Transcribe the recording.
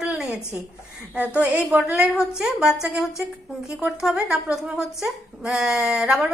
নিয়েছি। তো এই বটলের হচ্ছে বাচ্চাকে হচ্ছে কি করতে হবে না, প্রথমে হচ্ছে রাবার।